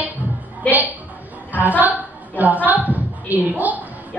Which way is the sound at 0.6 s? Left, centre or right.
Left.